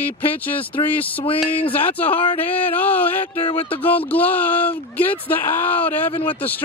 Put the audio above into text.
Pitches, 3 swings. That's a hard hit. Oh, Hector with the gold glove gets the out. Evan with the